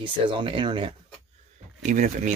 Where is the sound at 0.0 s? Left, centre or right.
Right.